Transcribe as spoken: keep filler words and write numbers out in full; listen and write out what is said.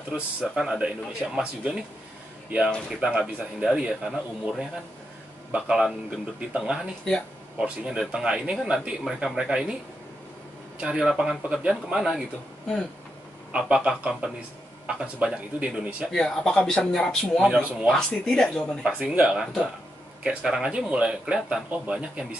Terus kan ada Indonesia Emas juga nih yang kita nggak bisa hindari ya, karena umurnya kan bakalan gendut di tengah nih. Ya. Porsinya dari tengah ini kan nanti mereka-mereka ini cari lapangan pekerjaan kemana gitu. Hmm. Apakah company akan sebanyak itu di Indonesia? Ya, apakah bisa menyerap semua? Menyerap semua? Pasti tidak jawabannya. Pasti enggak kan? Betul. Nah, kayak sekarang aja mulai kelihatan, oh banyak yang bisa.